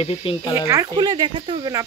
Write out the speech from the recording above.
Pink colour আর খুলে দেখাতে হবে না।